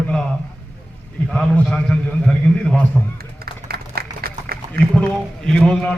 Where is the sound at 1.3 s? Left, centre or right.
Centre.